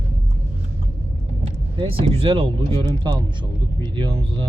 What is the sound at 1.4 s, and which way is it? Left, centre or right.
Speech, right.